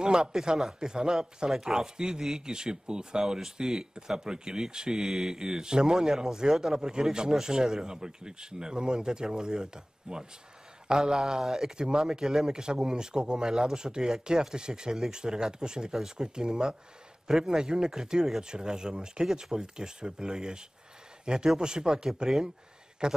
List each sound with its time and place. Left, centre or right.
0.0 s speech: centre